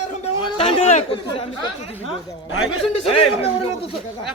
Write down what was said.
পেশেন্টের সাথে এরকম ব্যবহার করতেছে।